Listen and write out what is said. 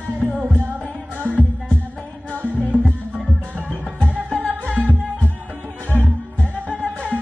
รูปหล่อแม่เขาใจจังละแม่เขาใจจัง ไปละไปละเพลง